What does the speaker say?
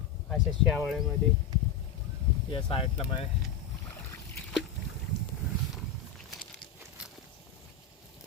अशा शेवाळ्यामध्ये या साईडला.